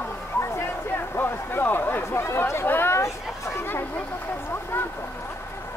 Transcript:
Bon, restez là.